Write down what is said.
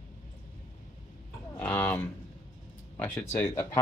I should say a